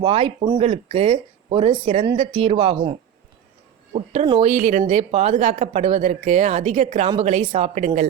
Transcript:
வாய்ப்புண்களுக்கு ஒரு சிறந்த தீர்வாகும். புற்றுநோயிலிருந்து பாதுகாக்கப்படுவதற்கு அதிக கிராம்புகளை சாப்பிடுங்கள்.